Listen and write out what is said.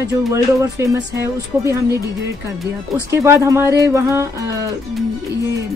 जो world over famous है, उसको भी हमने डिग्रेड कर दिया। उसके बाद हमारे वहाँ ये।